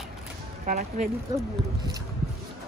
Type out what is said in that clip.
Fala que veio do Toguro.